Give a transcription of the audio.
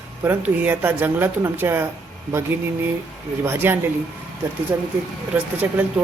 परंतु ही आता जंगलातून आमच्या भगिनीने भाजी आणलेली, तर तिचा मी ते रस्त्याच्या कडेला.